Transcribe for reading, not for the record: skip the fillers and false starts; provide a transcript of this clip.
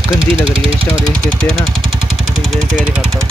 गंदी लग रही है। इस टाइम रेस देते हैं ना, रेस देके दिखाता हूँ।